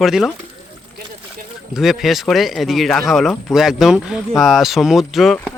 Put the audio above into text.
করে দিল, ধুয়ে ফ্রেশ করে এদিকে রাখা হলো। পুরো একদম সমুদ্র।